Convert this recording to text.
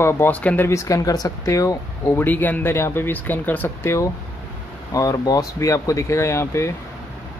Box के अंदर भी स्कैन कर सकते हो, OBD के अंदर यहाँ पे भी स्कैन कर सकते हो और बॉक्स भी आपको दिखेगा यहाँ पे।